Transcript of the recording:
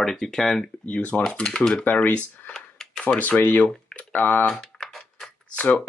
You can use one of the included batteries for this radio. So